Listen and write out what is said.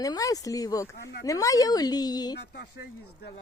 Немає слівок, немає олії. Наташа їздила.